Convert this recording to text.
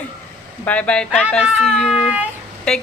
Bye bye, tata, see you.